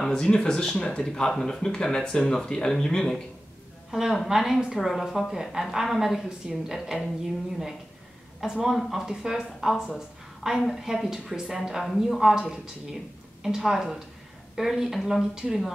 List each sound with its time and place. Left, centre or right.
0.1 s speech: centre
3.9 s a woman's voice: centre
8.4 s a woman's voice: centre